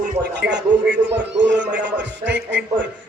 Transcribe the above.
दो गेंदों पर 2 रन बना पर strike end पर।